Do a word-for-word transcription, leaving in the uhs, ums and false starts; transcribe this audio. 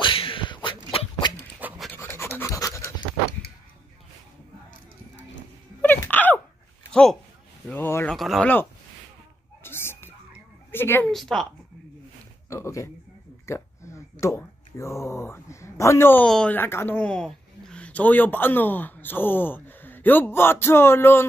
So, lo, lo, lo, lo. Just, again, stop. Oh, okay. Go. Do, yo, bano, lakano. So yo bano, so yo bato.